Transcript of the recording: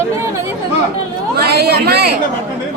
అమ్మాయి.